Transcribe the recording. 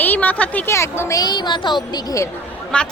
এই মাথা থেকে একদম এই মাথা অবধি ঘের। মাত্র।